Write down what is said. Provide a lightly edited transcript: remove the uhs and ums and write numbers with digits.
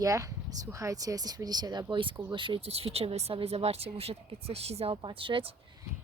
Słuchajcie, jesteśmy dzisiaj na boisku w Myszyńcu, ćwiczymy sobie, zobaczcie, muszę takie coś się zaopatrzyć.